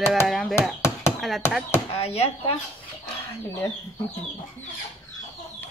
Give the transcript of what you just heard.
Le va a dar hambre a la tata. Ah, ya está. Ay,